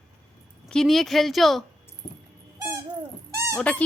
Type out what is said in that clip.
কি নিয়ে খেলছো? ওটা কি?